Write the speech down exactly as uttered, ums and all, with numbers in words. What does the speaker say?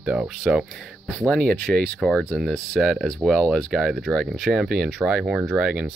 Though. So plenty of chase cards in this set, as well as Gaia the Dragon Champion, Trihorn Dragon,